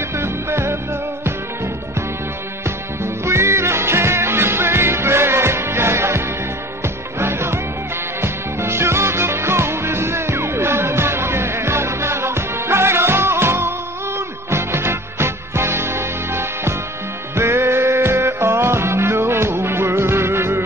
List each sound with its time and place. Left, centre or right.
0.1 s music: right
3.0 s music: right